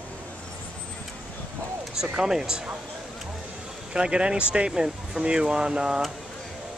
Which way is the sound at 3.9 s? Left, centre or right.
Centre.